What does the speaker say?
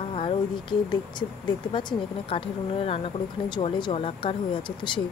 আর ওইদিকে দেখতে পাচ্ছেন এখানে কাঠের উনুনে রান্না করে ওখানে জলে জলাকার হয়ে আছে, তো সেই।